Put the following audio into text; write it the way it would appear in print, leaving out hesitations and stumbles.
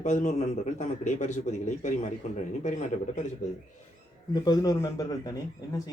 11 நண்பர்கள் தமக்கிடையே பரிசு பொதிகளை பரிமாறிக்கொண்டனர். பரிமாற்றப்பட்ட பரிசு பொதிகள். இந்த 11 நண்பர்கள் தானே என்ன?